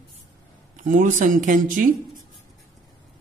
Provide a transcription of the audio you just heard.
मूळ संख्यांची.